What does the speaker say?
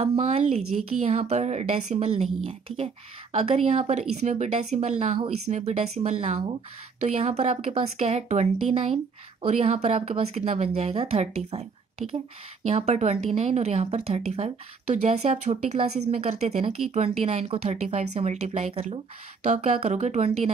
अब मान लीजिए कि यहाँ पर डेसिमल नहीं है, ठीक है, अगर यहाँ पर इसमें भी डेसिमल ना हो, इसमें भी डेसिमल ना हो, तो यहाँ पर आपके पास क्या है 29, और यहाँ पर आपके पास कितना बन जाएगा 35, ठीक है, यहाँ पर 29 और यहाँ पर 35। तो जैसे आप छोटी क्लासेस में करते थे ना कि 29 को 35 से मल्टीप्लाई कर लो, तो आप क्या करोगे 29।